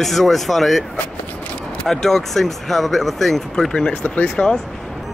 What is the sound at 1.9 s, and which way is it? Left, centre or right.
Speech, centre.